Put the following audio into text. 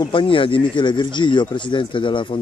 Compagnia di Michele Virgilio, presidente della